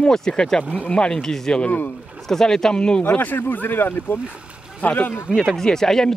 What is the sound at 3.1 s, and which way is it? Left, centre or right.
Speech, left.